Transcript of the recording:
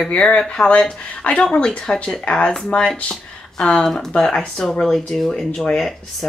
Riviera palette. I don't really touch it as much, but I still really do enjoy it.